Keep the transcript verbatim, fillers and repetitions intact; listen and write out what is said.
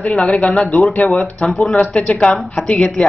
नागरिकांना दूर ठेवत संपूर्ण रस्त्याचे काम हाती घेतले.